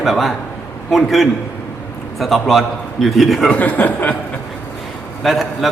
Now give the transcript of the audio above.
แบบว่าหุ้นขึ้น stop loss อยู่ที่เดิม แล้ว